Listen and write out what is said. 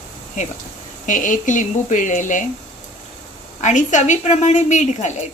हे बघा, हे एक लिंबू पिळलेलं आहे आणि चवीप्रमाणे मीठ घालायचं.